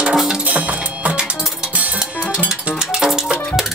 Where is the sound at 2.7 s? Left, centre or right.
Centre.